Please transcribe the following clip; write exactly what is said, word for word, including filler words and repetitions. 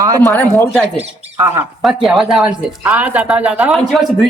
તો મારે મોડું થાય છે. હા હા. બસ કહેવા જવાનું છે. હા, જાતા જાતા. અને કેવા સુધરી.